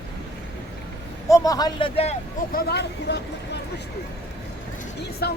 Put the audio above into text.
O mahallede o kadar kuraklık varmış ki. İnsanlar